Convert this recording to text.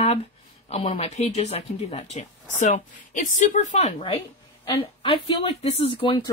On one of my pages, I can do that too. So it's super fun, right? And I feel like this is going to